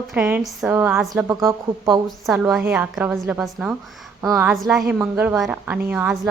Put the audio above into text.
Friends, आजला बघा खूप पाऊस चालू आहे 11 वाजल्यापासनं. आजला आहे मंगळवार आणि आजला.